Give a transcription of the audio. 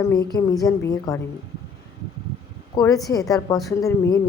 মেয়েকে মিজান বিয়ে করেনি, করেছে তার পছন্দের মেয়ে।